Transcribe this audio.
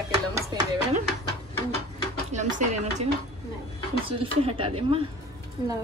Lumps नहीं देवे है ना, लम्स नहीं रहना चाहिए ना। जुल्फे हटा दे माँ।